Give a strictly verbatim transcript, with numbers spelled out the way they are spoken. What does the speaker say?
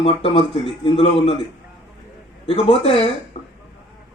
మొట్టమొదటిది ఇందులో ఉన్నది. ఇకపోతే.